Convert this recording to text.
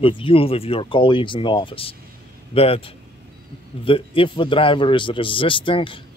With you, with your colleagues in the office, that if the driver is resisting,